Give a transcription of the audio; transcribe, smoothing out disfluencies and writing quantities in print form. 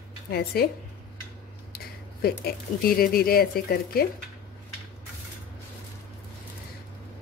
ऐसे, फिर धीरे धीरे ऐसे करके।